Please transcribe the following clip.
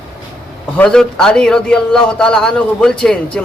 হযরত আলী রাদিয়াল্লাহু তাআলা আনহু বলছেন যে